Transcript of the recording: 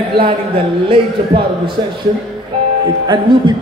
Headlining the later part of the session, and we'll be